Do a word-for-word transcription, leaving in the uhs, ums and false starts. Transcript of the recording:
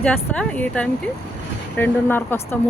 చేస్తా ఈ టైంకి రెండున్నరకు వస్తాము.